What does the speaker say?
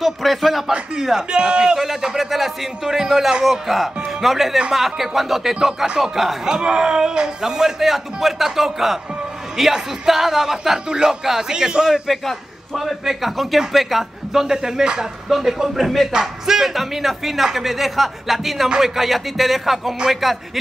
Preso en la partida. La pistola te aprieta la cintura y no la boca. No hables de más, que cuando te toca, toca. ¡Vamos! La muerte a tu puerta toca. Y asustada va a estar tu loca. Así que suave pecas, suave pecas. ¿Con quién pecas? ¿Dónde te metas? ¿Dónde compres metas? ¡Sí! Vitamina fina que me deja latina mueca y a ti te deja con muecas. Y